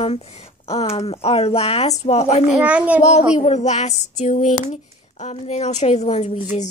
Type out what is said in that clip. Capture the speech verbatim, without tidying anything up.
Um, our last, while I mean, Yeah, and I'm gonna be while we were last doing, um, then I'll show you the ones we just.